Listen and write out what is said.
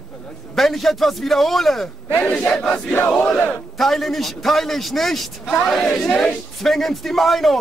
Wenn ich etwas wiederhole, teile ich nicht zwingend die Meinung.